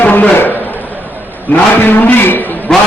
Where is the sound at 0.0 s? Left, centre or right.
Left.